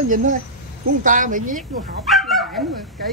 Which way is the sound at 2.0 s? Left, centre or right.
Centre.